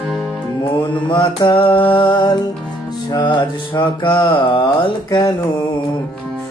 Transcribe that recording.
মন মাতাল সাজ সকাল কেন?